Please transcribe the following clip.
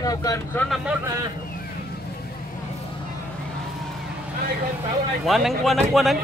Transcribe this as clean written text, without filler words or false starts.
Hậu cần số 51A. Quá nắng, quá nắng, quá nắng.